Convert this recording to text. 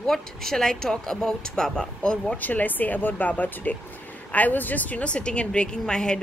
What shall I talk about Baba, or what shall I say about Baba today? I was just, sitting and breaking my head.